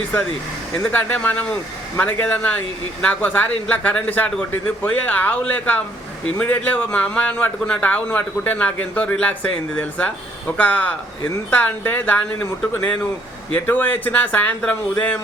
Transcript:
అనిపిస్తుంది. ఎందుకంటే మనకేదన్నా నాకు ఒకసారి ఇంట్లో కరెంట్ షాట్ కొట్టింది, పోయి ఆవు లేక ఇమ్మీడియట్లీ మా అమ్మాయిని పట్టుకున్నట్టు ఆవును పట్టుకుంటే నాకు ఎంతో రిలాక్స్ అయింది తెలుసా. ఒక ఎంత అంటే దానిని ముట్టుకు నేను ఎటు వచ్చినా సాయంత్రం ఉదయం.